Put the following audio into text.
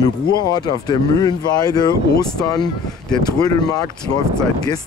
Ruhrort auf der Mühlenweide, Ostern, der Trödelmarkt läuft seit gestern.